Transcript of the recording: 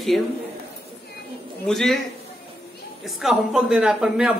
मुझे इसका होमवर्क देना है, पर मैं अब।